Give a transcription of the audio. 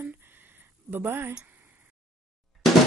Bye-bye.